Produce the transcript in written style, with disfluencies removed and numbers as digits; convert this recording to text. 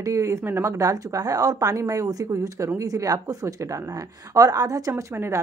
इसमें नमक डाल चुका है और पानी मैं उसी को यूज करूँगी, इसीलिए आपको सोच के डालना है। और आधा चम्मच मैंने डाला।